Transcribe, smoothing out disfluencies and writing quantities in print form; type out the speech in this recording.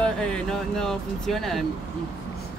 No funciona.